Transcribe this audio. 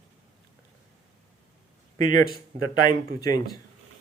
Periods, the time to change.